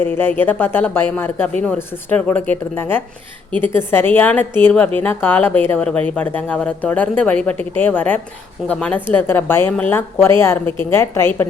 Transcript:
தெரியல, எதை பார்த்தாலும் பயமாக இருக்குது அப்படின்னு ஒரு சிஸ்டர் கூட கேட்டிருந்தாங்க. இதுக்கு சரியான தீர்வு அப்படின்னா கால பைரவர் வழிபாடு தாங்க. அவரை தொடர்ந்து வழிபட்டுக்கிட்டே வர உங்கள் மனசில் இருக்கிற பயமெல்லாம் குறைய ஆரம்பிக்குங்க. ட்ரை பண்ணி.